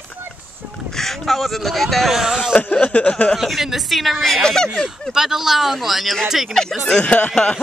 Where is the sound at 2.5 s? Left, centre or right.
Left.